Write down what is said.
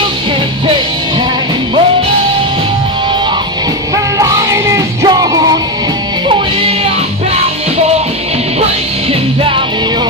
Can't take anymore. The line is drawn. We are bound for breaking down your